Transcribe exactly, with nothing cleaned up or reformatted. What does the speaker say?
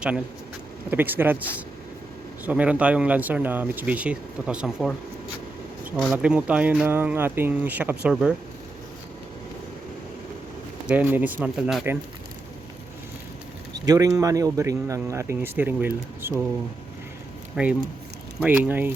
Channel, Atipix Garage. So meron tayong Lancer na Mitsubishi two thousand four. So nag-remove tayo ng ating shock absorber. Then dinismantle natin. During maneuvering ng ating steering wheel, so may maingay.